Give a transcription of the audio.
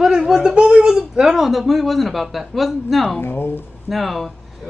But the movie was... No, the movie wasn't about that. Wasn't no. No. No.